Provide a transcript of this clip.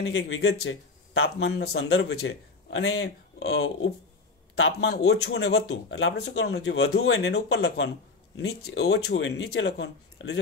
એની કંઈક વિગત છે, તાપમાનનો સંદર્ભ છે અને તાપમાન ઓછું ને વધતું, એટલે આપણે શું કરવાનું? જે વધુ હોય ને એને ઉપર લખવાનું, નીચે ઓછું હોય નીચે લખવાનું. એટલે જો.